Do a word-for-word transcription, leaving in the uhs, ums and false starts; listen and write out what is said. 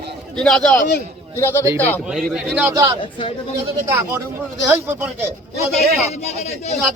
তিন হাজার, তিন হাজার টাকা, তিন হাজার, তিন হাজার টাকা, তিন হাজার টাকা, তিন হাজার।